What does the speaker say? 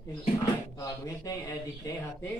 Aquela aguinha tem, é de terra até.